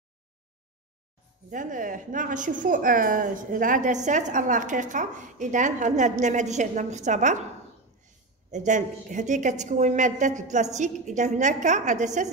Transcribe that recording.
إذا حنا غنشوفوا العدسات الرقيقة. إذا عندنا هاد النماذج عندنا المختبر. إذا هذه كتكون مادة البلاستيك. إذا هناك عدسات.